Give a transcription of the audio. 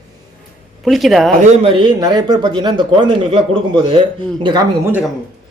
புளிக்குதா? அதே மாதிரி நிறைய பேர் பார்த்தீங்கன்னா இந்த குழந்தைங்களுக்குலாம் கொடுக்கும்போது இங்கே காமிங்க, மூஞ்ச காமிங்க.